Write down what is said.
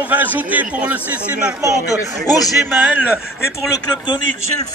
On va ajouter pour le CC Marmande au Gemel et pour le club d'Oni.